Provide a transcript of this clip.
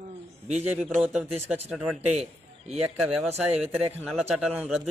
BJP ప్రభుత్వం తీసుకొచ్చినటువంటి ఈ యొక్క వ్యవసాయ వ్యతిరేక నల్ల చట్టాలను రద్దు.